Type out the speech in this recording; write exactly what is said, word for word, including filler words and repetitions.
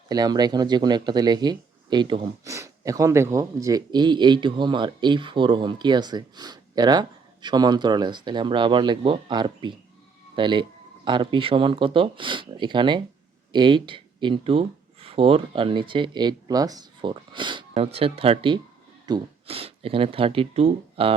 তাহলে আমরা এখানে যে কোনো একটাতে লিখি এইট ওহম। এখন দেখো যে এই এইট ওহম আর এই ফোর ওহম কি আছে, এরা সমান্তরালে আছে। তাহলে আমরা আবার লিখবো আর পি। তাহলে আর পি সমান কত? এখানে eight into four আর নিচে eight plus four হচ্ছে থার্টি টু। এখানে থার্টি টু আর।